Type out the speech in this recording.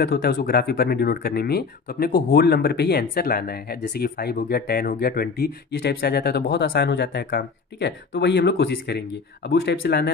होता है उसको ग्राफ पेपर में डिनोट करने में, तो अपने को होल नंबर पे ही आंसर लाना है। जैसे कि 5 हो गया, 10 हो गया, 20, इस टाइप से आ जाता है तो बहुत आसान हो जाता है काम, ठीक है। तो वही हम लोग कोशिश करेंगे। अब उस टाइप से लाना है।